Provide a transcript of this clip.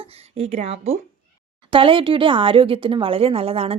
ഈ ഗ്രാമ്പു. തലയോട്ടിയുടെ ആരോഗ്യത്തിനും വളരെ നല്ലതാണ്.